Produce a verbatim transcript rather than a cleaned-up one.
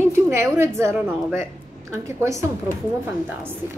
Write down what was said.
ventuno euro e zero nove. Anche questo è un profumo fantastico.